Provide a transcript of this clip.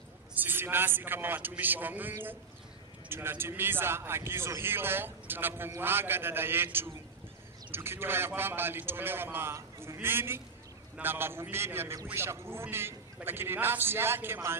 Sisi nasi kama watumishi wa Mungu tunatimiza agizo hilo tunapomuaga dada yetu, tukijua ya kwamba alitolewa mavumbini na mavumbini yamekwisha kurudi, lakini nafsi yake.